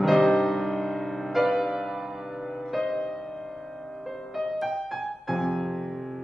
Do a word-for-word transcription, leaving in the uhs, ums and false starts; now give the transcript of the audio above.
(no speech)